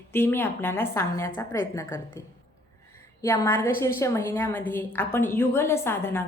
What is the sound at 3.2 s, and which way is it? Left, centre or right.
A woman's voice, centre.